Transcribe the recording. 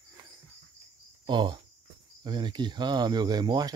Ó, tá vendo aqui? Ah, meu velho, mostra.